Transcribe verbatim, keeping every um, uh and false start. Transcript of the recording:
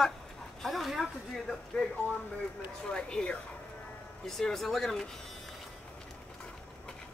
I don't have to do the big arm movements right here. You see what I'm saying? Look at them.